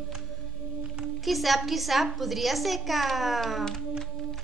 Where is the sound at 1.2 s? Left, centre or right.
Centre.